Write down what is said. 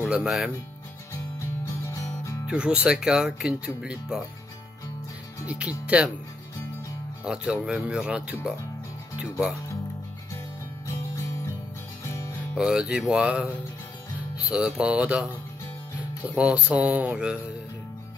Le même, toujours ce cœur qui ne t'oublie pas et qui t'aime en te murmurant tout bas, tout bas. Dis-moi cependant ce mensonge.